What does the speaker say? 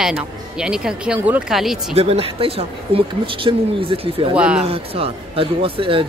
يعني كنقولوا ال qualité. دابا أنا حطيتها وما كملتش حتى المميزات اللي فيها لأنها كثار. هاد.